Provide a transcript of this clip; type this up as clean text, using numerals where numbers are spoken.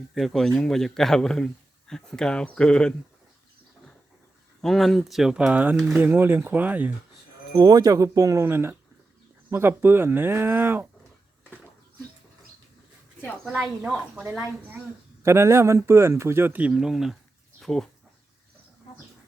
แต่ข่อยยังบ่อยากกล้าเบิ่ง กาวเกิน ของอันเสื้อผ้าอันเลี้ยงงัวเลี้ยงควายอยู่ โอ้ เจ้าคือปงลงนั่นน่ะ มันก็เปื้อนแล้ว สิออกไปไล่อยู่นอก บ่ได้ไล่อยู่ใน ก็นั่นแล้วมันเปื้อน ผู้เจ้าถิ่มลงน่ะ ผู้